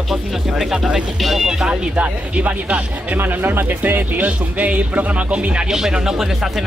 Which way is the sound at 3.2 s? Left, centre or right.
Right.